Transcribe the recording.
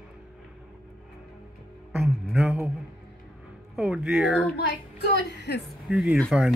Oh no. Oh dear. Oh my goodness. You need to find